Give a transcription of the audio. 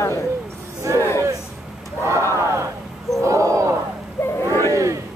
6, 5, 4, 3.